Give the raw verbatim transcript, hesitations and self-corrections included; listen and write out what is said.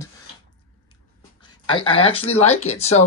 I, I actually like it. So.